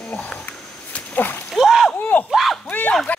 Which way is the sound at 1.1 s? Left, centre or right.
Left.